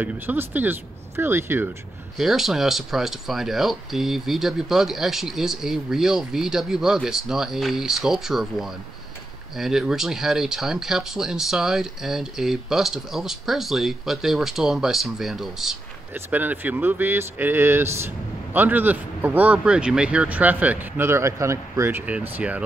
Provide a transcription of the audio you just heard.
So this thing is fairly huge. Here's something I was surprised to find out. The VW Bug actually is a real VW Bug. It's not a sculpture of one. And it originally had a time capsule inside and a bust of Elvis Presley, but they were stolen by some vandals. It's been in a few movies. It is under the Aurora Bridge. You may hear traffic, another iconic bridge in Seattle.